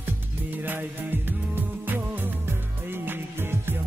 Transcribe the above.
ꯃꯤꯔꯥꯏꯕꯤꯅꯨꯀꯣ ꯑꯩꯒꯤ.